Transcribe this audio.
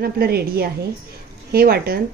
आपलं रेडी आहे. हे वाटण.